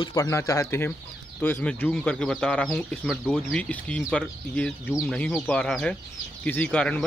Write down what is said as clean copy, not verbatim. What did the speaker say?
पढ़ना चाहते हैं तो इसमें जूम करके बता रहा हूँ। इसमें डोज भी स्क्रीन पर ये जूम नहीं हो पा रहा है किसी कारण।